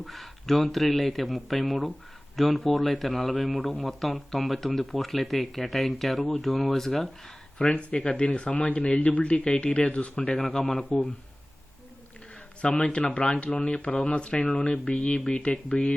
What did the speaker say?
Zone 3లో అయితే 33, zone 4లో అయితే 43, మొత్తం 99 పోస్టులు అయితే కేటాయించారు జోన్ వైజ్గా. ఫ్రెండ్స్, ఇక దీనికి సంబంధించిన ఎలిజిబిలిటీ క్రైటీరియా చూసుకుంటే కనుక మనకు సంబంధించిన బ్రాంచ్లోని ప్రథమ శ్రేణిలోని BE, BTech, BE.